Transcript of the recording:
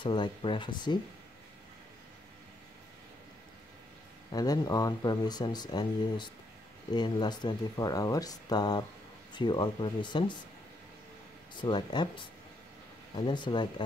Select privacy, and then on permissions and use in last 24 hours, tap view all permissions, select apps, and then select.